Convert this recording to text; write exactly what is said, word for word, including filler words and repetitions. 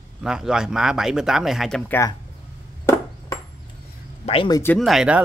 Đó, rồi mã bảy mươi tám này hai trăm k. bảy mươi chín này đó.